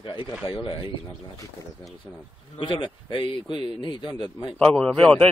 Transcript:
Ega ta ei ole, ei, nad lähevad ikka peale sõnad. Kui sul, ei, kui neid on, tead, ma Tagumine veotell.